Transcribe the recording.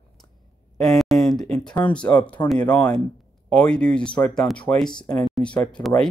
And in terms of turning it on, all you do is you swipe down twice and then you swipe to the right.